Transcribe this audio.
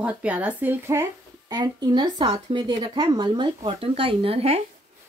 बहुत प्यारा सिल्क है एंड इनर साथ में दे रखा है, मलमल कॉटन का इनर है।